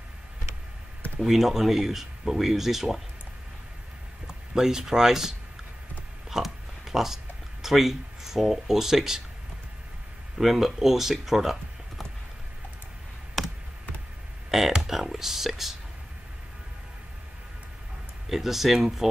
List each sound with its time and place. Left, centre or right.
1.2 s speech: centre
4.6 s speech: centre
6.3 s a sound: centre
7.6 s speech: centre
10.3 s speech: centre
14.7 s a sound: centre
18.3 s speech: centre